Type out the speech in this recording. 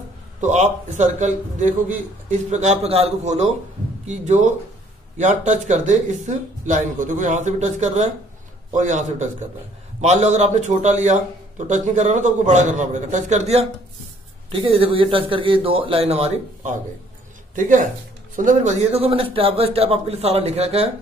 तो आप सर्कल देखो कि इस प्रकार को खोलो कि जो यहाँ टच कर दे इस लाइन को। देखो यहाँ से भी टच कर रहा है और यहाँ से भी टच कर रहा है। मान लो अगर आपने छोटा लिया तो टच नहीं कर रहा ना, तो आपको बड़ा करना पड़ेगा। टच कर दिया, ठीक है, ये देखो ये टच करके ये दो लाइन हमारी आ गई, ठीक है। सुनो मेरी बात, ये देखो मैंने step by step आपके लिए सारा लिख रखा है।